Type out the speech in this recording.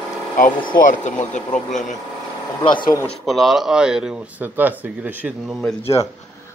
A avut foarte multe probleme. Umblase omul și pe la aer, setase greșit, nu mergea.